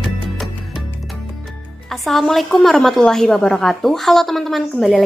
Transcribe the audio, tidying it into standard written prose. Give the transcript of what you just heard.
Assalamualaikum warahmatullahi wabarakatuh. Halo teman-teman, kembali lagi.